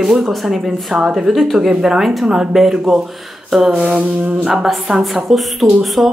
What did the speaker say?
Voi cosa ne pensate? Vi ho detto che è veramente un albergo abbastanza costoso.